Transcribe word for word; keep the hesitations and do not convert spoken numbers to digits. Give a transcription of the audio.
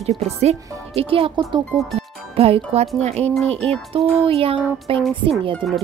Bersih. Iki aku tuku Baykuatnya ini itu yang pengsin ya dulur.